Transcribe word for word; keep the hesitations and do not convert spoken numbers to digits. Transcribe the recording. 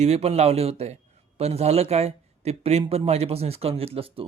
दिवे पण लावले होते, पण झालं काय, ते प्रेम पण माझ्यापासून हिसकावून घेतलंस तू.